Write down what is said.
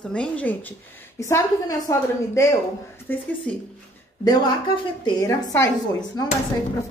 Também, gente. E sabe o que a minha sogra me deu? Até esqueci. Deu a cafeteira. Sai, Zoe, senão vai sair pra